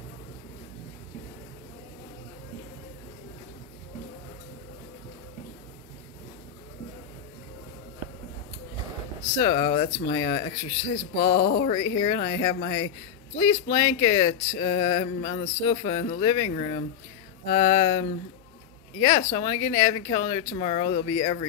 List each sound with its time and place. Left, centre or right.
9.4 s speech: centre
11.3 s speech: left
11.6 s speech: left